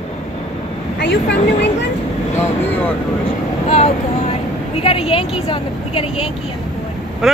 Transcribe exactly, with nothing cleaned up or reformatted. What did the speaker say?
Are you from New England? No, New York originally. Oh God. We got a Yankees on the we got a Yankee on the board.